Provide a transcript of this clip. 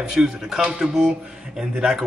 Shoes that are comfortable and that I can